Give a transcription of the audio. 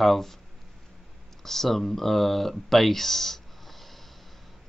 Have some base.